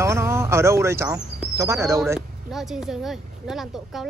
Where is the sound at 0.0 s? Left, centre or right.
Centre.